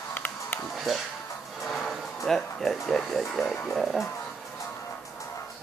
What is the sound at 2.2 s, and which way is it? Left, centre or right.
Speech, centre.